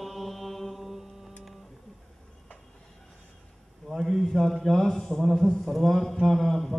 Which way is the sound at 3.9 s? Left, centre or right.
Centre.